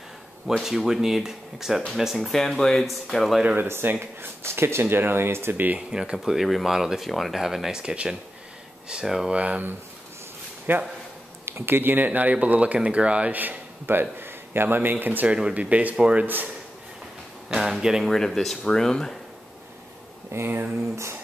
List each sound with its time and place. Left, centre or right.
0.5 s speech: centre
4.0 s speech: right
5.8 s speech: centre
6.1 s speech: centre
7.8 s speech: centre
9.3 s speech: right
10.7 s speech: right
13.4 s a man's voice: right
15.2 s speech: right
17.5 s speech: centre
18.0 s speech: centre
20.4 s speech: right
20.9 s music: right